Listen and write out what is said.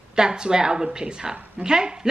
That's where I would place her, okay?